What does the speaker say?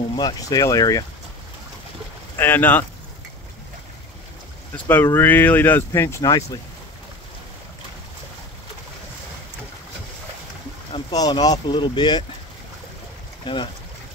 Much sail area. And this bow really does pinch nicely. I'm falling off a little bit. Kind of.